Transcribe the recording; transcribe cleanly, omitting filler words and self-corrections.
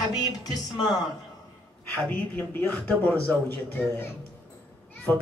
حبيب تسمع، حبيب يبي يختبر زوجته.